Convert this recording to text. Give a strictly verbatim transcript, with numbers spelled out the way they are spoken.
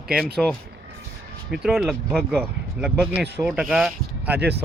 કેમ છો મિત્રો? લગભગ લગભગ નહીં, સો ટકા આજે.